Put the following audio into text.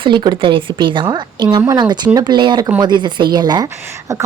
சொல்லி கொடுத்த ரெசிபி தான். எங்கள் அம்மா நாங்கள் சின்ன பிள்ளையாக இருக்கும் போது இதை செய்யலை.